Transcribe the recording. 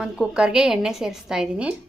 ಒಂದು ಕುಕ್ಕರ್ಗೆ ಎಣ್ಣೆ ಸೇರಿಸ್ತಾ ಇದ್ದೀನಿ.